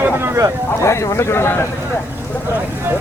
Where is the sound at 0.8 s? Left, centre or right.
Left.